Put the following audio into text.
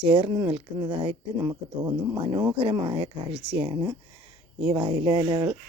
ചേർന്ന് നിൽക്കുന്നതായിട്ട് നമുക്ക് തോന്നും. മനോഹരമായ കാഴ്ചയാണ് ഈ വയലേലകൾ.